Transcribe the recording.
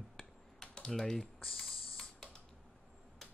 Likes.